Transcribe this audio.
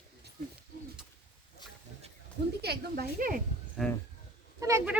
কোন দিকে, একদম বাইরে? হ্যাঁ। তাহলে একবারে।